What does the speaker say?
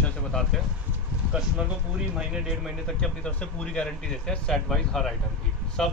से बताते हैं कस्टमर को पूरी महीने 1.5 महीने तक की अपनी तरफ से पूरी गारंटी देते हैं, सेट वाइज हर आइटम की। सब।